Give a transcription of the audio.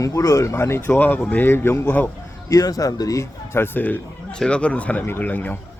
공부를 많이 좋아하고 매일 연구하고 이런 사람들이 잘 써요. 제가 그런 사람이거든요.